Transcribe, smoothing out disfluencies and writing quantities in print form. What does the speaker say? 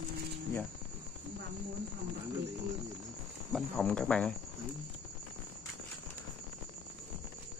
Dạ. Bánh phồng các bạn ơi.